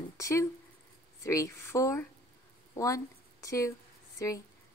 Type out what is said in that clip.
2, 3, 4, 1, 2, 3.